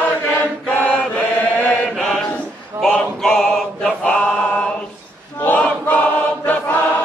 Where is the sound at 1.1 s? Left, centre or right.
Centre.